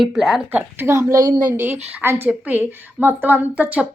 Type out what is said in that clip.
మీ plan కరెక్ట్గా అమలైందండి అని చెప్పి మొత్తం అంతా.